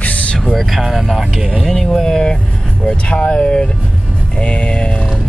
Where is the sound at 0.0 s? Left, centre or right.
Left.